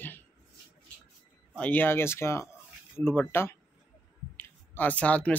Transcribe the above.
और ये आ गया इसका दुपट्टा और साथ में।